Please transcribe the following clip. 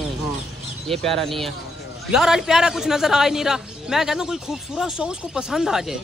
हाँ। ये प्यारा नहीं है यार, आज प्यारा कुछ नजर आ ही नहीं रहा। मैं कहता हूँ कोई खूबसूरत सो उसको पसंद आ जाए।